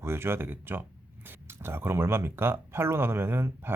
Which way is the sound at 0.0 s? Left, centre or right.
Right.